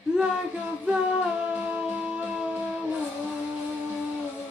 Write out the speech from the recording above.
Like a flower.